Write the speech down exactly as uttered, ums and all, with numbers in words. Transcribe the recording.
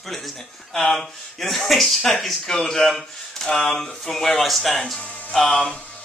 Brilliant, isn't it? Um, yeah, the next track is called um, um, From Where I Stand. Um,